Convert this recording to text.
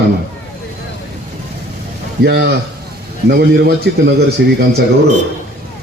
या नवनिर्वाचित नगरसेविकांचा गौरव.